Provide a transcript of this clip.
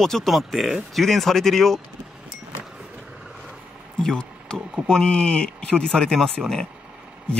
ちょっと待って。充電されてるよ。よっと、ここに表示されてますよね。